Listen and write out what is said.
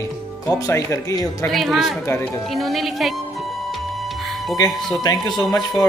Cops आई करके ये Uttarakhand police में कार्य करते हैं। इन्होंने लिखा है। Okay, so thank you so much for.